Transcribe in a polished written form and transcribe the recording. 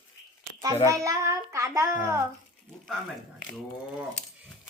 કાદો કાદો. ઉતામે જો.